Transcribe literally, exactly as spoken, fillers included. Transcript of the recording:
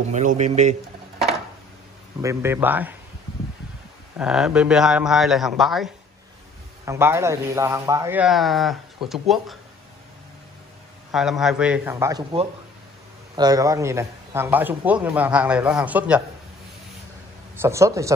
Mấy lô bê em bê, bê em bê bãi. Đấy, bê em bê hai năm hai là hàng bãi. Hàng bãi này thì là hàng bãi của Trung Quốc. hai năm hai V hàng bãi Trung Quốc. Đây các bác nhìn này, hàng bãi Trung Quốc nhưng mà hàng này nó hàng xuất Nhật. Sản xuất thì sản